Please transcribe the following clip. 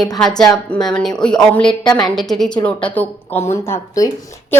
ভাজা, মানে ওই অমলেটটা ম্যান্ডেটরি ছিল, ওটা তো কমন থাকতোই। কেউ।